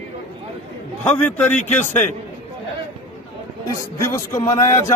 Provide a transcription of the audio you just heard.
भव्य तरीके से इस दिवस को मनाया जा।